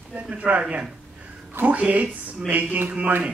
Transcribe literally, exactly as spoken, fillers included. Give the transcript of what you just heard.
Let me try again. Who hates making money?